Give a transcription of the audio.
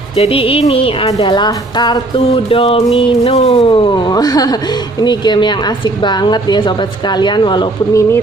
Jadi ini adalah kartu domino. Ini game yang asik banget ya sobat sekalian, walaupun mini.